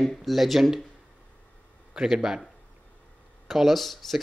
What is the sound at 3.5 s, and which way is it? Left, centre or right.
Speech, centre.